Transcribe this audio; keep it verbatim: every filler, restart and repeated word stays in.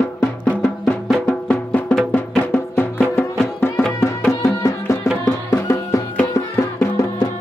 (no speech)